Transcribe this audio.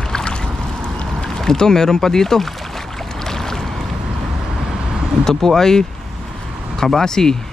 Ito, meron pa dito. Ito po ay kabasi.